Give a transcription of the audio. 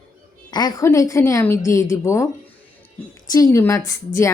এখন এখানে আমি দিয়ে দিব চিংড়ি মাছ যে।